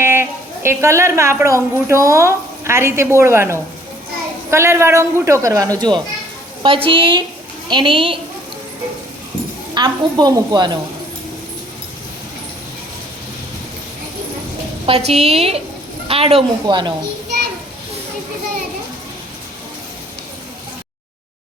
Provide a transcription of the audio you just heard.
એ કલરમાં આપણો અંગૂઠો આ રીતે બોળવાનો, કલરવાળો અંગૂઠો કરવાનો. જુઓ, પછી એની આમ ઊભો મૂકવાનો, પછી આડો મૂકવાનો.